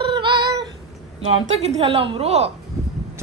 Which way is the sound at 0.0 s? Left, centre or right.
Centre.